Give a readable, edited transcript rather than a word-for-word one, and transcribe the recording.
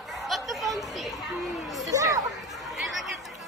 Let the phone see. Sister.